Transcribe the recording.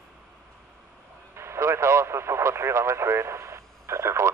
Zurich Tower, Swiss 243, runway 28. Swiss 243.